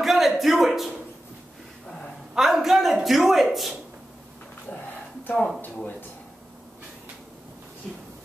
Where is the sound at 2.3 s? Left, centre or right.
Centre.